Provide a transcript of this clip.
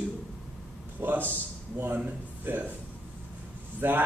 Plus 1/5. That